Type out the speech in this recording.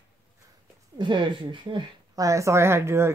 Sorry, I had to do it.